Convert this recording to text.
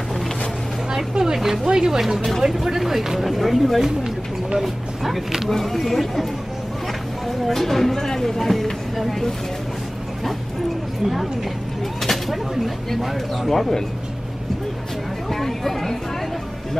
இப்போ வேண்டிய போய்க்க வேண்டும், வேண்டு போட்டு வைக்கணும். Water.